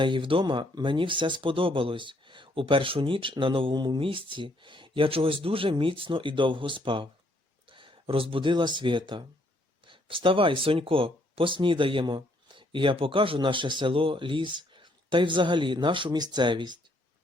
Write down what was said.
Неї вдома мені все сподобалось. У першу ніч на новому місці я чогось дуже міцно і довго спав. Розбудила Свєта. Вставай, Сонько, поснідаємо, і я покажу наше село, ліс та й взагалі нашу місцевість.